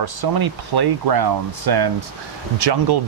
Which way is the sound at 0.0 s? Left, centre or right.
Right.